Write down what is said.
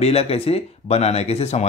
बेला कैसे बनाना है, कैसे संभालना।